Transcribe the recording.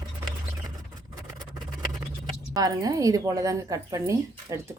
பாருங்கள், இது போல் தாங்க கட் பண்ணி எடுத்து.